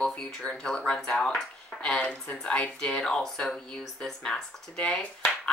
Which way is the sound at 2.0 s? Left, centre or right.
Left.